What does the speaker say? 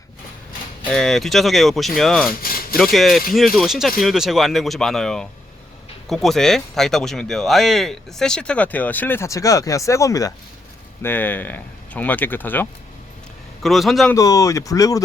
예, 뒷좌석에 여기 보시면 이렇게 비닐도, 신차 비닐도 제거 안 된 곳이 많아요. 곳곳에 다 있다 보시면 돼요. 아예 새 시트 같아요. 실내 자체가 그냥 새 겁니다. 네, 정말 깨끗하죠. 그리고 천장도 이제 블랙으로.